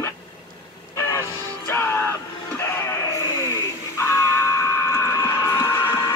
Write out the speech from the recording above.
Mr. Pig!